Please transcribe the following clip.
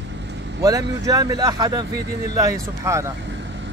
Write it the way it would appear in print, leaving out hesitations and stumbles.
ولم يجامل أحدا في دين الله سبحانه.